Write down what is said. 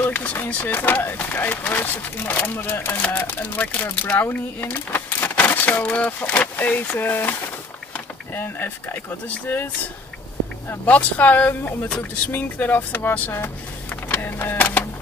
Spulletjes in zitten. Even kijken hoor, er zit onder andere een lekkere brownie in. Die ik zo ga opeten. En even kijken, wat is dit? Badschuim, om natuurlijk de smink eraf te wassen. En